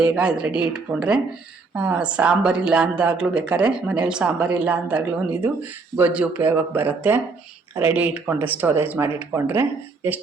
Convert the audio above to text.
ಬೇಗ ಇದು ರೆಡಿ ಇಟ್ಕೊಂಡ್ರೆ ಸಾಂಬಾರಿಲ್ಲ ಅಂದಾಗಲೂ ಬೇಕಾದ್ರೆ, ಮನೇಲಿ ಸಾಂಬಾರಿಲ್ಲ ಅಂದಾಗಲೂ ಇದು ಗೊಜ್ಜು ಉಪಯೋಗಕ್ಕೆ ಬರುತ್ತೆ. ರೆಡಿ ಇಟ್ಕೊಂಡ್ರೆ, ಸ್ಟೋರೇಜ್ ಮಾಡಿ ಇಟ್ಕೊಂಡ್ರೆ ಎಷ್ಟು.